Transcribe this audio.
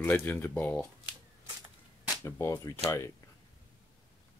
Legends ball. The ball's retired.